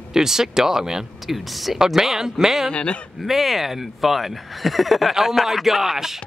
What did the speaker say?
Dude, sick dog, man. Dude, sick dog, man. Man, fun. Oh my gosh.